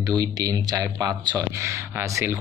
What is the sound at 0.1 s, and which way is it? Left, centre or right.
Speech, right.